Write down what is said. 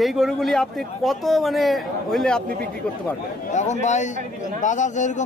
এই গরুগুলি আপনি কত মানে হইলে আপনি বিক্রি করতে পারবেন? এখন ভাই বাজার যেরকম।